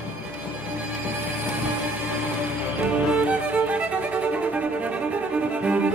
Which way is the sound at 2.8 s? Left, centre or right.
Right.